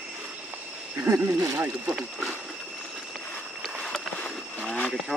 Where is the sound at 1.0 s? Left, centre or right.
Right.